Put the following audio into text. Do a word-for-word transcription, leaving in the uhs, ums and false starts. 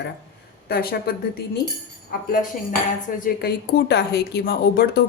तर अशा पद्धतीने आपला शेंगदाण्याचं जे काही कूट आहे किंवा ओबडधोबड.